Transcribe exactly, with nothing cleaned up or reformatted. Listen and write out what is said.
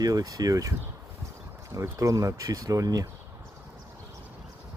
Олексійович. Електронно-обчислювальні.